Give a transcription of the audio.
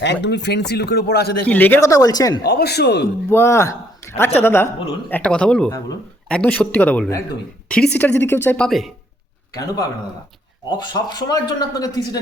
একদমই ফ্যান্সি লুকের উপর আছে দেখুন। কি লেগের কথা বলছেন? অবশ্যই। বাহ! আচ্ছা দাদা, বলুন। একটা কথা বলবো? হ্যাঁ, বলুন। একদম সত্যি কথা বলবেন। একদমই। 3 সিটার যদি কেউ চায় পাবে? কেন পাবে না দাদা? সব সময়ের জন্য আপনাকে 3 সিটার।